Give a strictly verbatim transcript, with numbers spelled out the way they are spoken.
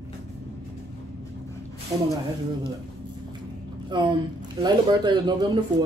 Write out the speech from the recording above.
Oh my God, that's real good. Um, Layla's birthday is November the fourth.